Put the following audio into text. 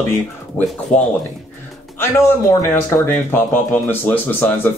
With quality. I know that more NASCAR games pop up on this list besides the